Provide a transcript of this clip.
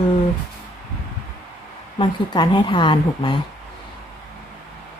มันคือการให้ทานถูกไหม